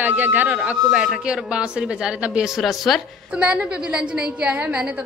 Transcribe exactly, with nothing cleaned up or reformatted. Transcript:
आ गया घर और आपको बैठ रखी और बांसुरी बजा रहे इतना बेसुरा स्वर। तो मैंने भी अभी लंच नहीं किया है, मैंने तो।